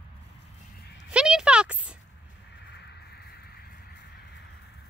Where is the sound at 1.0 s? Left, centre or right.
Centre.